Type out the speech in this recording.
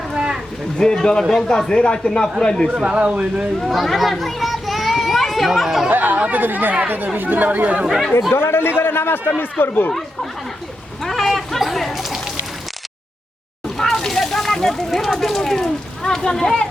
যে ডলার ডলতা আছে রাতে না পুরাই লইছে। এই ডলাডলি করে নামাজটা মিস করব।